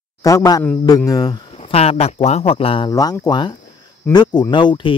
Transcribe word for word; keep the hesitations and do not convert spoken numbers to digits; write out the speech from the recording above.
Các bạn đừng pha đặc quá hoặc là loãng quá. Nước củ nâu thì